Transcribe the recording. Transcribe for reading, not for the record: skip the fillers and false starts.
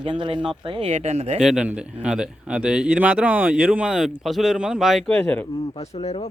గింజలు ఎన్ని వస్తాయో ఏటన్నది. ఏంటనేది అదే అదే. ఇది మాత్రం ఎరువు పశువుల ఎరువు మాత్రం బాగా ఎక్కువ వేశారు. పశువుల ఎరువు.